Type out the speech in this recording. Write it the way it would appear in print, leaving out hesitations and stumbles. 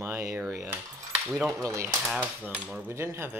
My area, we don't really have them, or we didn't have